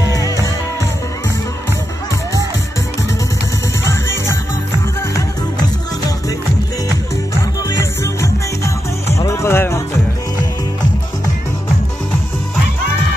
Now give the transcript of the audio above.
अर्को पछाडि मात्रै।